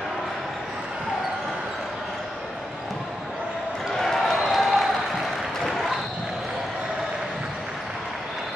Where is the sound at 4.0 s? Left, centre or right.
Centre.